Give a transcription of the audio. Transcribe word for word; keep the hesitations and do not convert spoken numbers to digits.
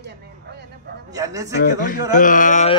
Janet se quedó llorando. Ay.